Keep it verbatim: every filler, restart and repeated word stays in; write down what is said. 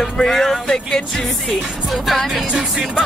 Real thick and juicy. So find me juicy.